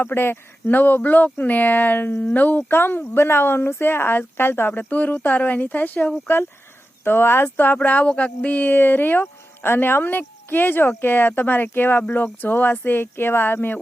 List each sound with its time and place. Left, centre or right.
0.0 s speech: left
7.8 s speech: left